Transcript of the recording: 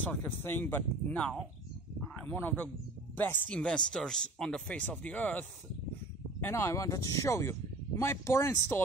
Sort of thing, but now I'm one of the best investors on the face of the earth, and I wanted to show you my Porenstol